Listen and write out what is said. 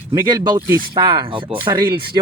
Miguel Bautista. Opo. Sa Reels.